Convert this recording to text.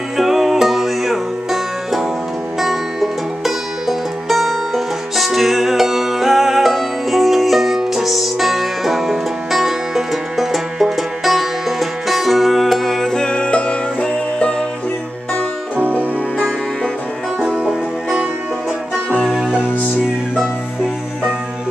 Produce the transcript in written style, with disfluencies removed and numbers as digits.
Know you're there. Still I need to stare. The further out you go, the less you feel.